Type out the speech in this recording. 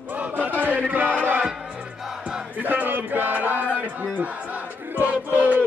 Mata ele, caralho. Isso é novo, caralho.